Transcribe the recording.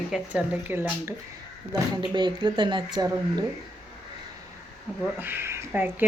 അച്ചാറിന്റെയൊക്കെ എല്ലാം ഉണ്ട്. അതാ എന്റെ ബേക്കിൽ തന്നെ അച്ചാറുണ്ട്. അപ്പോൾ പാക്ക്.